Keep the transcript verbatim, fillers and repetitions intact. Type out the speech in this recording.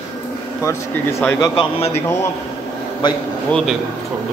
फर्श की घिसाई का काम मैं दिखाऊं आप भाई, वो देखो छोड़ दो।